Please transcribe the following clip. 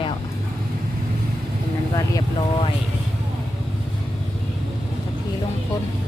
เป็นนั้นว่าเรียบร้อย ทัพพีลงคน